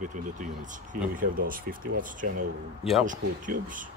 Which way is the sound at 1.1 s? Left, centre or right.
Right.